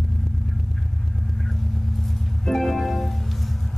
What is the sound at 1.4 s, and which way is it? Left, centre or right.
Vehicle, centre.